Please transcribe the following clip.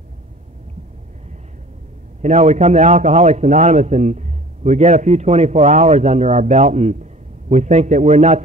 You know, we come to Alcoholics Anonymous and we get a few 24 hours under our belt and we think that we're nuts.